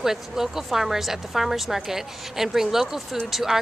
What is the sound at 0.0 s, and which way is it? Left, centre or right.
A woman's voice, centre.